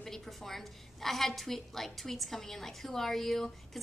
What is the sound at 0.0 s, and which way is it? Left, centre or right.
A woman's voice, centre.